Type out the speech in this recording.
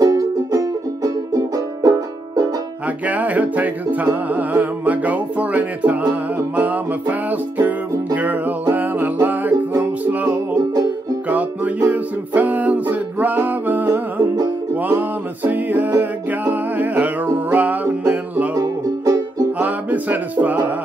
A guy who takes the time, I go for any time. I'm a fast grooving girl and I like them slow. Got no use in fancy driving. Wanna see a guy arriving in low. I'll be satisfied.